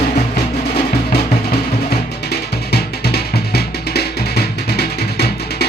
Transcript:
(no speech)